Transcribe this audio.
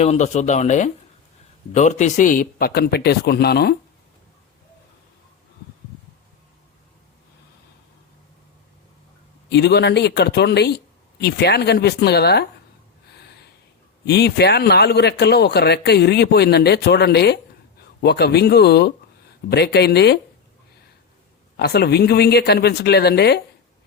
ఉందో చూద్దామండి. డోర్ తీసి పక్కన పెట్టేసుకుంటున్నాను. ఇదిగోనండి, ఇక్కడ చూడండి, ఈ ఫ్యాన్ కనిపిస్తుంది కదా. ఈ ఫ్యాన్ 4 రెక్కల్లో ఒక రెక్క ఇరిగిపోయిందండి. చూడండి, ఒక వింగు బ్రేక్ అయింది. అసలు వింగే కనిపించట్లేదండి.